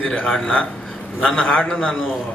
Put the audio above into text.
ಹಾಡನ್ನ, ನನ್ನ ಹಾಡನ್ನ ನಾನು.